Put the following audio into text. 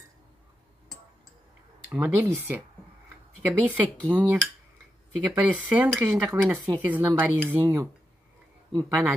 Uma delícia. Fica bem sequinha. Fica parecendo que a gente tá comendo assim aqueles lambarizinho empanadinho.